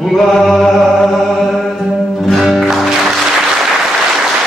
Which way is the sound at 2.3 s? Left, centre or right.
Centre.